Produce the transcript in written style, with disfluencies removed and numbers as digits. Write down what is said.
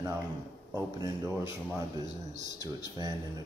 And I'm opening doors for my business to expand into.